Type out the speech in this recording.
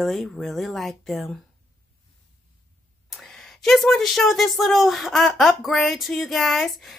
Really, really like them. Just wanted to show this little upgrade to you guys.